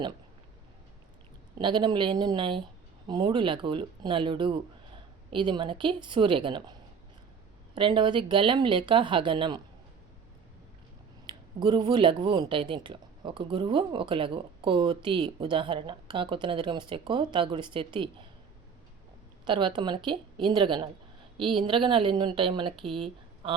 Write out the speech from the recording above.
నగనంలో ఎన్ని ఉన్నాయి? 3 లఘువులు. నలుడు, ఇది మనకి సూర్యగణం. రెండవది గలం లేక హగనం. గురువు లఘువు ఉంటాయి దీంట్లో. ఒక గురువు ఒక లఘువు. కోతి ఉదాహరణ. కాకొత్తన దీర్ఘమిస్తే కో, తాగుడిస్తే తి. తర్వాత మనకి ఇంద్రగణాలు. ఈ ఇంద్రగణాలు ఎన్ని ఉంటాయి మనకి?